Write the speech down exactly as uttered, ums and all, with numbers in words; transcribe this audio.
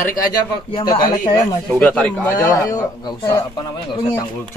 Tarik aja, Pak. Kita Ya, Mbak, anak saya gali, Pak. Ya udah, Masih kecil, Mbak. tarik Aja lah. Ayo. Nggak, nggak usah apa namanya, nggak usah Punya- tanggul.